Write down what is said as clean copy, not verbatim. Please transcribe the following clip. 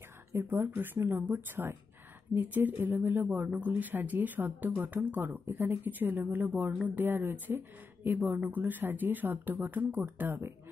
এরপর প্রশ্ন নম্বর 6, নিচের এলোমেলো বর্ণগুলি সাজিয়ে শব্দ গঠন করো। এখানে কিছু এলোমেলো বর্ণ দেয়া রয়েছে, এই বর্ণগুলো সাজিয়ে শব্দ গঠন করতে হবে।